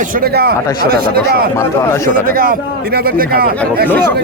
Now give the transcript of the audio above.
2800 টাকা দর্শক, মাত্র 2800 টাকা। 3000 টাকা। 3000 টাকা উঠলো।